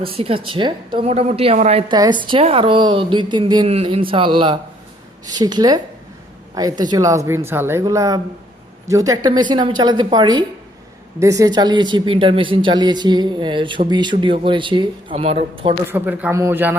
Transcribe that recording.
শিখাচ্ছে। তো মোটামুটি আমার আয়ত্তে এসছে, আরও 2-3 দিন ইনশাআল্লাহ শিখলে আয়ত্তে চলে আসবে ইনশাআল্লাহ। এগুলা যেহেতু একটা মেশিন আমি চালাতে পারি, দেশে চালিয়েছি, প্রিন্টার মেশিন চালিয়েছি, ছবি স্টুডিও করেছি, আমার ফটোশপের কামও জানা।